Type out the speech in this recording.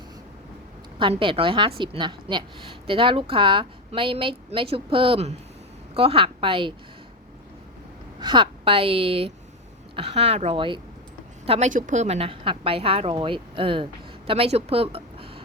1,850นะเนี่ยแต่ถ้าลูกค้าไม่ชุบเพิ่ม ก็หักไป 500ถ้าไม่ชุบเพิ่มนะหักไป500เออถ้าไม่ชุบเพิ่ม